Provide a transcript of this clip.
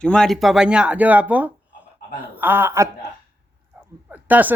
Cuma dipabanyak jo apo? Amal. Tas.